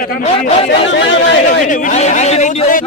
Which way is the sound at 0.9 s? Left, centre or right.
Left.